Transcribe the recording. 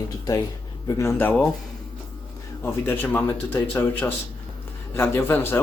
Tutaj wyglądało. O, widać, że mamy tutaj cały czas radiowęzeł.